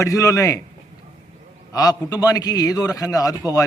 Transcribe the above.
పరిధిలోనే ఆ కుటుంబానికి ఏదో రకంగా ఆదుకోవాలి.